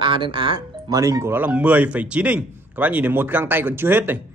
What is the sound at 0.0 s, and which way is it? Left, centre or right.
Speech, centre.